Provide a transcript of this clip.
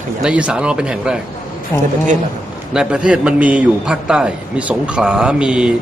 ในอีสานเราเป็นแห่งแรก ในประเทศเหรอครับ ในประเทศมันมีอยู่ภาคใต้ มีสงขลา มี